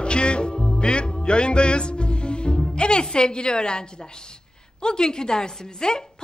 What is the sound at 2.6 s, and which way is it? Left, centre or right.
Music, left.